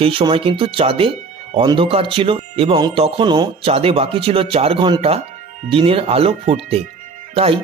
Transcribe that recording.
সেই সময় কিন্তু চাঁদে অন্ধকার ছিল এবং তখনও চাঁদে বাকি ছিল 4 ঘন্টা দিনের আলো ফুটতে। তাই।